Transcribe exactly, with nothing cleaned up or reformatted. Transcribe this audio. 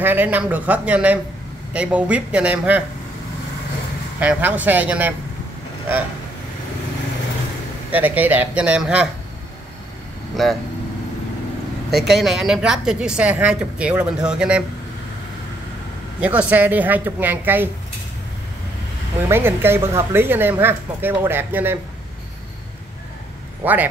Hai đến năm được hết nha anh em. Cây bô vi ai pi nha anh em ha. Hàng tháo xe nha anh em. À. Cây này cây đẹp nha anh em ha. Nè. Thì cây này anh em ráp cho chiếc xe hai mươi triệu là bình thường nha anh em. Những con xe đi hai mươi ngàn cây, mười mấy nghìn cây vẫn hợp lý nha anh em ha. Một cây bô đẹp nha anh em. Quá đẹp.